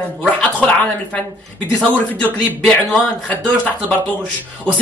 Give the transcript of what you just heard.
وراح ادخل عالم الفن، بدي أصور فيديو كليب بعنوان خدوش تحت البرطوش.